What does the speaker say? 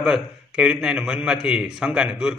કેવી રીતના એને મનમાંથી શંકાને દૂર.